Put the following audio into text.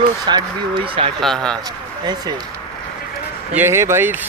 60 भी वही 60 है। हाँ हाँ। ऐसे। ये है भाई।